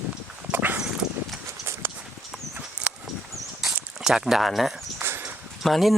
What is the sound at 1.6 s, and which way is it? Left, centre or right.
Horse, right.